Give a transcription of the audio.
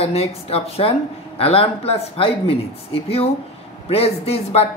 Next option, alarm plus 5 minutes. If you press this button.